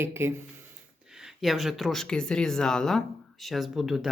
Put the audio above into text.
Я вже трошки зрізала, зараз буду.